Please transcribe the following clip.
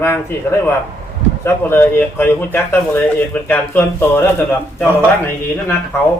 วางที่ก็เลยว่า สัปเหร่อเอกข่อยฮู้จักสัปเหร่อเอกเป็นการส่วนตัวแล้วสำหรับเจ้าระวังให้ดีนะนักเขา